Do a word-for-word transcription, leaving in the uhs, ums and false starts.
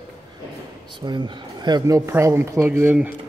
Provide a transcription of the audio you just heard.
So I have no problem plugging in.